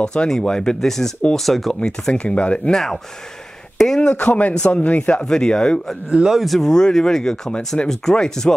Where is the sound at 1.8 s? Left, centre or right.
Left.